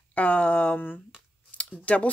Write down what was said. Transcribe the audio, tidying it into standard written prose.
Double